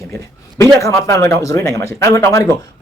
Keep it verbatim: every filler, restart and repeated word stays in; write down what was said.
ဖြစ်တယ်။ပြီးတဲ့အခါမှာသံလွင်တောင်အစ္စရေးနိုင်ငံမှာရှိသံလွင်တောင်ကနေပြီး